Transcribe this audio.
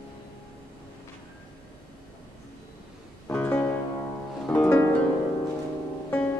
(no speech)